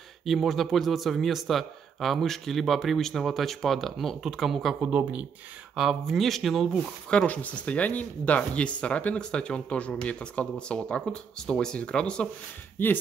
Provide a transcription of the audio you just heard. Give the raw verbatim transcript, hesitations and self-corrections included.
И можно пользоваться вместо а, мышки либо привычного тачпада, но тут кому как удобней. А внешний ноутбук в хорошем состоянии, да, есть царапины, кстати, он тоже умеет раскладываться вот так вот, сто восемьдесят градусов. Есть.